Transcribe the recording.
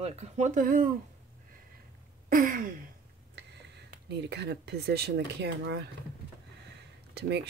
Like, what the hell? Need to kind of position the camera to make